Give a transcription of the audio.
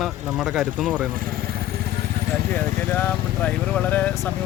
നമ്മുടെ കരുത്തെന്ന് പറയുന്നത്. Thank you. അതൊക്കെ ആ ഡ്രൈവർ വളരെ സമയം.